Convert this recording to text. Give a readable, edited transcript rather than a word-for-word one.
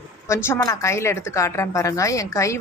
கொஞ்சமாக நான் கையில் எடுத்து காட்டுறேன் பாருங்கள். என் கை.